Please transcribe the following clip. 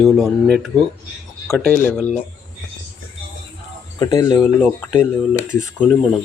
అన్నిటికీ ఒక్కటే లెవెల్లో తీసుకొని మనం.